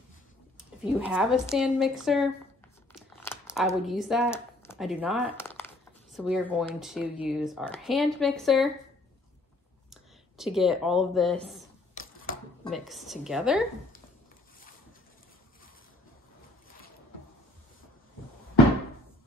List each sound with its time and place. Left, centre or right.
0.9 s speech: centre
9.8 s speech: centre
11.9 s a sound: left
12.6 s speech: centre